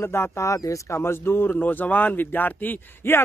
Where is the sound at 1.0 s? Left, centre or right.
Left.